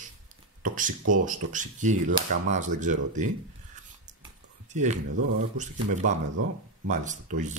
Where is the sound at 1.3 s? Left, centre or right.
Right.